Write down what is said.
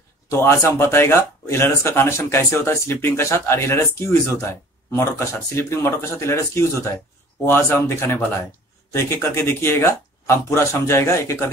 तो आज हम बताएगा LRS का कनेक्शन कैसे होता है स्लिप रिंग के साथ और LRS क्यों यूज होता है मोटर के साथ, slip ring motor के साथ LRS क्यों यूज होता है वो आज हम दिखाने वाला है। तो एक एक करके देखिएगा, हम पूरा समझाएगा, एक एक करके।